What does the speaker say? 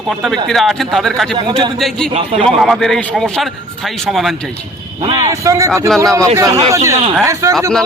কর্তা ব্যক্তিরা আছেন তাদের কাছে পৌঁছাতে চাইছি এবং আমাদের এই সমস্যার স্থায়ী সমাধান চাইছি। আপনার নাম? আপনার নাম? আপনার।